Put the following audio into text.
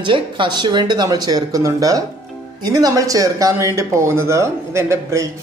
കശുവണ്ടി നമ്മൾ ചേർക്കുന്നുണ്ട്. ഇനി നമ്മൾ ചേർക്കാൻ വേണ്ടി പോകുന്നത് ഇതെന്റെ ബ്രേക്ക്.